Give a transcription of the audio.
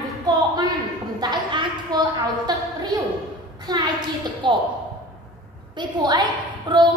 វាកកបានកម្ដៅអាចធ្វើឲ្យទឹករាវក្លាយជាទឹកកកពីព្រោះអីរោង។